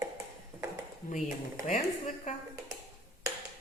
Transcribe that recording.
Миємо пензлика.